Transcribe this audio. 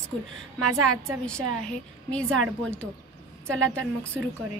School. माझा आजचा विषय आहे मी झाड बोलतो. चला तर मग सुरू करूया.